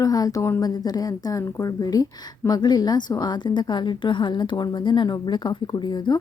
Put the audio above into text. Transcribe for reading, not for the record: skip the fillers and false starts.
ಹಾಲು ತೊಗೊಂಡು ಬಂದಿದ್ದಾರೆ ಅಂತ ಅಂದ್ಕೊಳ್ಬೇಡಿ, ಮಗಳಿಲ್ಲ. ಸೊ ಆದ್ದರಿಂದ 1/4 ಲೀಟ್ರ್ ಹಾಲನ್ನ ತೊಗೊಂಡು ಬಂದೆ. ನಾನು ಒಬ್ಬಳೇ ಕಾಫಿ ಕುಡಿಯೋದು.